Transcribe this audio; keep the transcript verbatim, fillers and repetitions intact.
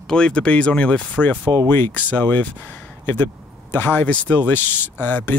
Believe the bees only live three or four weeks, so if if the, the hive is still this uh, busy,